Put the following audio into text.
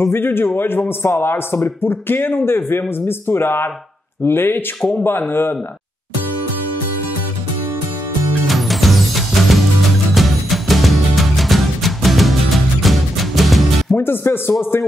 No vídeo de hoje vamos falar sobre por que não devemos misturar leite com banana. Muitas pessoas têm o